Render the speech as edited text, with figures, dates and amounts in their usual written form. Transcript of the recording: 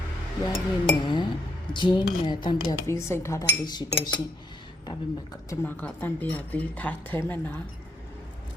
ရရည်နဲ့ဂျင်းနဲ့သံပရာသီးစိတ်ထားတာလေးရှိတော့ရှင်။ဒါပေမဲ့ကျမကသံပရာသီးထားထဲမနာ။